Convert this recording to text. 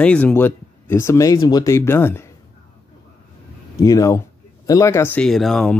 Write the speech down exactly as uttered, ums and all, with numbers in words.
Amazing what it's amazing what they've done. You know, and like I said, um.